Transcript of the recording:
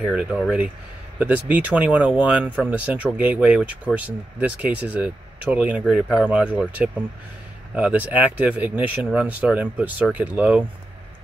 It already. But this B2101 from the central gateway, which of course in this case is a totally integrated power module or TIPM, this active ignition run start input circuit low.